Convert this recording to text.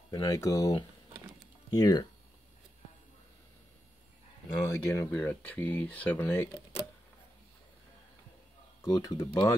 Then I go here. Now again we're at 3, 7, 8. Go to the bug.